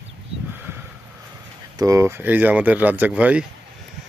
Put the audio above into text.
তো এই যে আমাদের রাজ্জাক ভাই।